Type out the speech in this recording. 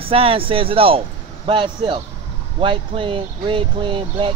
Sign says it all by itself. White Klan, red Klan, black.